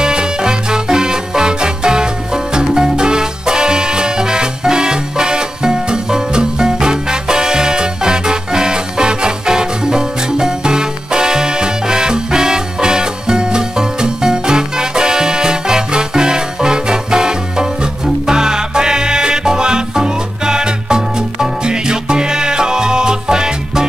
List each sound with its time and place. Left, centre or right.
0.0 s music: centre